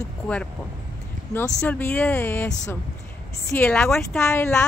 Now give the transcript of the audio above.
Cuerpo. No se olvide de eso. Si el agua está helada,